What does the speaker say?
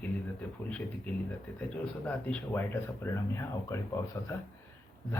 केली जाते, फुलशेती केली जाते, त्याच्यावरसुद्धा अतिशय वाईट असा परिणाम ह्या अवकाळी पावसाचा झाला.